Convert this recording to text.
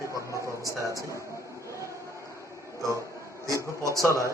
কর্মরত অবস্থায় আছি। তো দীর্ঘ পথ চলায়।